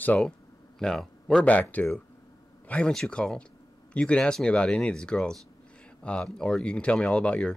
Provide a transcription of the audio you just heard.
So now we're back to, why haven't you called? You can ask me about any of these girls, or you can tell me all about your